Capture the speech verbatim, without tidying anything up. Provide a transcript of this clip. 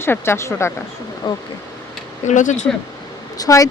আর চারশো টাকা। ওকে, এগুলো হচ্ছে ছয়।